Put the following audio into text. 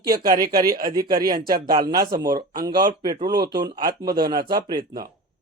मुख्य कार्यकारी अधिकारी यांच्या दालनासमोर अंगावर पेट्रोल ओतून आत्मदहनाचा प्रयत्न.